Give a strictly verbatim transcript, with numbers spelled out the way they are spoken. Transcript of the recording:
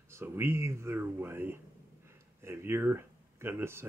So either way, if you're gonna say